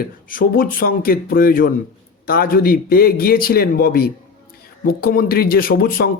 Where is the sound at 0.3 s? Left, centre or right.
Left.